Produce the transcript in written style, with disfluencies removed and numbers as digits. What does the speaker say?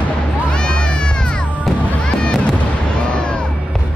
Wow.